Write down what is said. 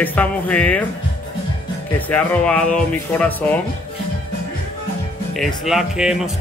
Esta mujer que se ha robado mi corazón es la que nos